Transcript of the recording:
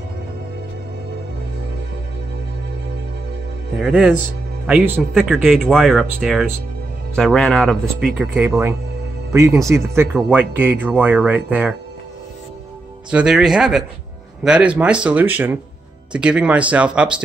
There it is. I used some thicker gauge wire upstairs because I ran out of the speaker cabling, but you can see the thicker white gauge wire right there. So there you have it. That is my solution to giving myself upstairs.